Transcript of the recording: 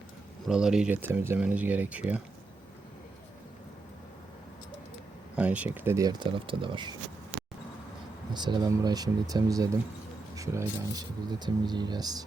Buraları iyice temizlemeniz gerekiyor. Aynı şekilde diğer tarafta da var. Mesela ben burayı şimdi temizledim. Şurayı da aynı şekilde temizleyeceğiz.